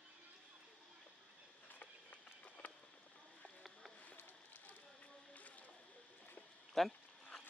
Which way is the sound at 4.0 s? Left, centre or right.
Left.